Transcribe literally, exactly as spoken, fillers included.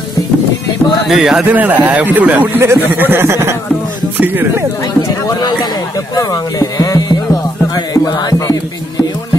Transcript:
டேய் அது என்னடா? ஒரு நாள் தானே டெப்லோ வாங்கினேன். ஒன்பதாயிரம்.